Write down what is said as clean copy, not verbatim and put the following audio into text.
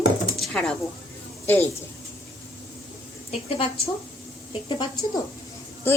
ছাড়াবো। এই যে দেখতে পাচ্ছ, দেখতে পাচ্ছ তো? তো।